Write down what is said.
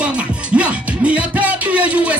Yeah, mi a talk be a US.